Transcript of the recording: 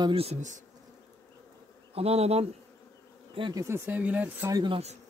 Alabilirsiniz. Adana'dan herkese sevgiler, saygılar.